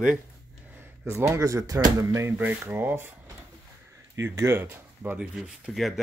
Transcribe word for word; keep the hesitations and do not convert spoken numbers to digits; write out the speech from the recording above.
As long as you turn the main breaker off, you're good. But if you forget that,